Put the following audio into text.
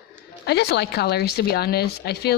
I just like colors, to be honest. I feel